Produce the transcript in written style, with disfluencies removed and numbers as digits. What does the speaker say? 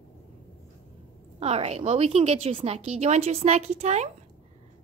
All right, well, we can get your snacky. Do you want your snacky time?